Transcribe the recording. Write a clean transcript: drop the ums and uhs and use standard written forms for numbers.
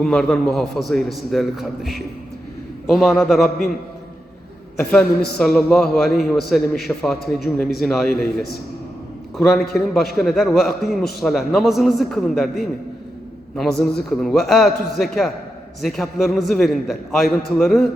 Bunlardan muhafaza eylesin değerli kardeşim. O manada Rabbim Efendimiz sallallahu aleyhi ve sellemin şefaatine cümlemizi nail eylesin. Kur'an-ı Kerim başka ne der? Ve akimus salah. Namazınızı kılın der, değil mi? Namazınızı kılın. Ve atuz zekâ. Zekatlarınızı verin der. Ayrıntıları.